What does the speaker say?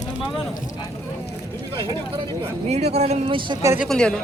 मी video करायला, मी शेतकऱ्याचे पण द्यालो.